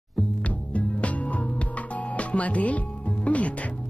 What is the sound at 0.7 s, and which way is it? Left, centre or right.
Music, left.